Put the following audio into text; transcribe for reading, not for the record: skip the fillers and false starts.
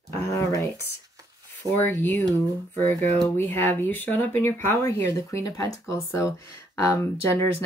All right. For you, Virgo, we have you showing up in your power here, the Queen of Pentacles. So gender is